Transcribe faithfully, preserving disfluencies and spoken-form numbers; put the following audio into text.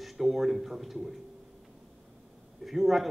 Stored in perpetuity. If you write a